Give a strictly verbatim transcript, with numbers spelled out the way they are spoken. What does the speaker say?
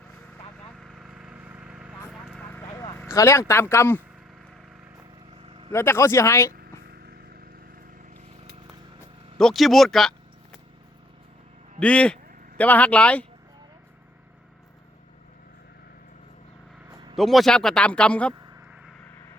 ค่าแรงตามกรรม แล้วแต่เขาเสียหาย ตกขี้บูดกะ ดี แต่ว่าหักหลาย ตกโมแชบก็ตามกรรมครับ